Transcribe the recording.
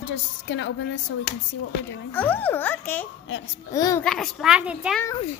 Just going to open this so we can see what we're doing. Oh, okay. Ooh, got to splash it down.